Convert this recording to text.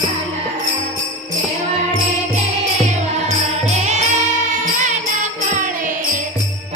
केवडे केवडे न कळे.